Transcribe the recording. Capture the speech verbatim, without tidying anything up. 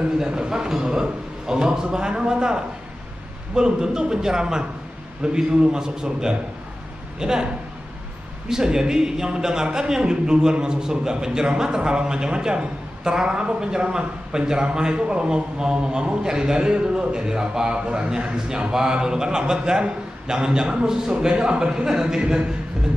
Tidak tepat menurut Allah Subhanahu wa taala. Belum tentu penceramah lebih dulu masuk surga. Ya dah. Bisa jadi yang mendengarkan yang duluan masuk surga, penceramah terhalang macam-macam. Terhalang apa penceramah? Penceramah itu kalau mau, mau ngomong cari dalil dulu, dalil apa, Qurannya, hadisnya apa dulu, kan lambat kan? Jangan-jangan masuk surganya lambat juga nanti.